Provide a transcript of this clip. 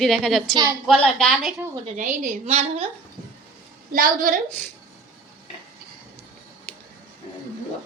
দেখা যাচ্ছে। হ্যাঁ, গলা গা দেখেও বোঝা যায়। এই রে মা ধরো, লাউ ধরে।